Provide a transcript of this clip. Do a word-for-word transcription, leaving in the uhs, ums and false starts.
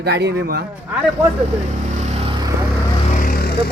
गाडी मी मग. अरे पोच.